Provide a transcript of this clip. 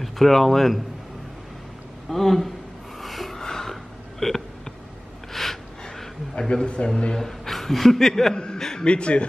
Put it all in. I got the thumbnail. Yeah, me too.